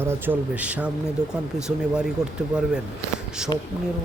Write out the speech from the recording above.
চলবে। সামনে দোকান, পিছনে বাড়ি করতে পারবেন। স্বপ্নের।